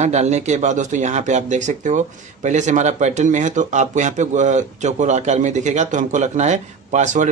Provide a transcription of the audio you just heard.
डालने के बाद दोस्तों यहाँ पे आप देख सकते हो पहले से हमारा पैटर्न में है, तो आपको यहाँ पे चौकोर आकार में दिखेगा। तो हमको रखना है पासवर्ड।